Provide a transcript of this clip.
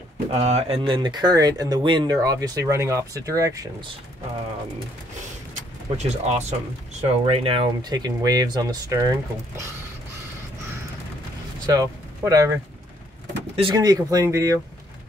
And then the current and the wind are obviously running opposite directions, which is awesome. So right now I'm taking waves on the stern. So, whatever. This is going to be a complaining video.